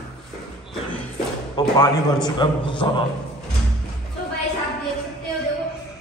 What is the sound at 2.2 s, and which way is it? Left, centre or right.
Speech, centre.